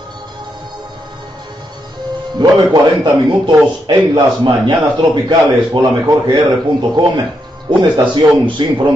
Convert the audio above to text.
9:40 minutos en las mañanas tropicales por la mejor gr.com, una estación sin fronteras.